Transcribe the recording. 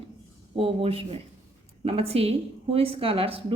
ও বসবে। Number 3, which colours do